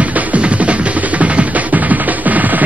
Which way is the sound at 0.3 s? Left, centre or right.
Right.